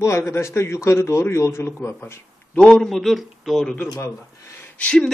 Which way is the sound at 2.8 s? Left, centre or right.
Centre.